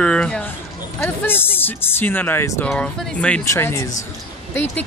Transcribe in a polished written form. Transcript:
Sinalized or made Chinese. They